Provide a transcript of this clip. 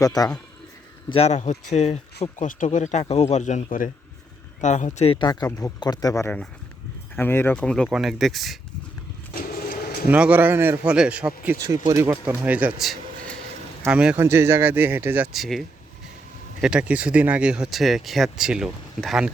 কথা, যারা হচ্ছে খুব কষ্ট করে টাকা উপার্জন করে তারা হচ্ছে এই টাকা ভোগ করতে পারে না। আমি এরকম লোক অনেক দেখছি। নগরায়নের ফলে সব কিছুই পরিবর্তন হয়ে যাচ্ছে। আমি এখন যে জায়গায় দিয়ে হেঁটে যাচ্ছি, এটা কিছুদিন আগে হচ্ছে ক্ষেত ছিল, ধান।